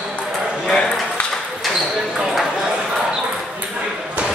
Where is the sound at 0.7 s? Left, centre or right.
Centre.